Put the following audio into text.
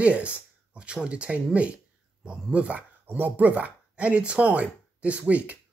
Ideas of trying to detain me, my mother, or my brother any time this week.